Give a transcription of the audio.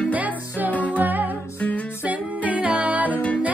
SOS, send it out an